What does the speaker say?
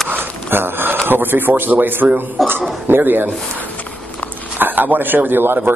Over three-fourths of the way through, near the end. I want to share with you a lot of verses.